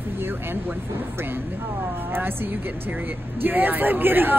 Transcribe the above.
For you and one for your friend. Aww. And I see you getting teary-eyed. Yes, I'm getting.